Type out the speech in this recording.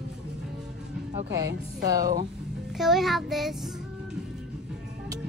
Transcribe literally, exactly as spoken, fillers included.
Okay, so. Can we have this?